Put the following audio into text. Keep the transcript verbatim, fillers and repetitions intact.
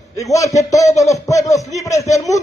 Igual que todos los pueblos libres del mundo.